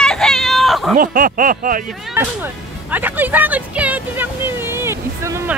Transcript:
하세요! 뭐? 하는 거예요. 아, 자꾸 이상한 거 시켜요, 팀장님이. 있으면.